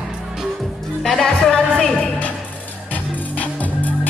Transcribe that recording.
Tidak ada asuransi.